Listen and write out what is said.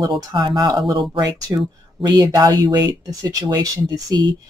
little time out, a little break to reevaluate the situation to see